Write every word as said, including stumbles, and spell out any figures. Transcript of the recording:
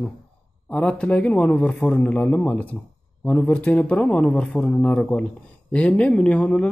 ነው። አራት ላይ ግን one over four እንላለን ማለት ነው። One over two የነበረውን one over four እናደርገዋለን። ይሄኔ ምን ይሆንልናል?